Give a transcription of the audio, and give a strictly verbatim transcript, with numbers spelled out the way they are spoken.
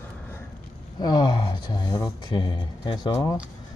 아, 자, 이렇게 해서.